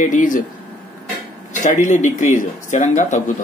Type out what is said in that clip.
Rate is steadily decrease, స్థిరంగా తగ్గుతుంది.